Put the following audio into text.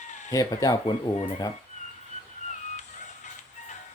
เทพเจ้ากวนอูนะครับ